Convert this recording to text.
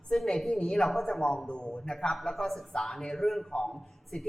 ซึ่งในที่นี้เราก็จะมองดูนะครับ แล้วก็ศึกษาในเรื่องของสิทธิ